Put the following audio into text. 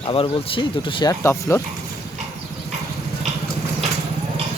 আবার বলছি, দুটো share, top floor.